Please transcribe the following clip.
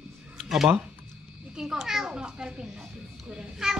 Apa? Iki kok celukno Kelvin nek digoreng.